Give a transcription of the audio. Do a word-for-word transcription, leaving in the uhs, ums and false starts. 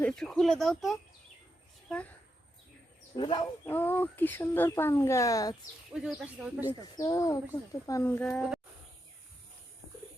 একটু খুলে দাও তো। খুলে দাও। ও কি সুন্দর পান গাছ, দেখছো কত পান গাছ।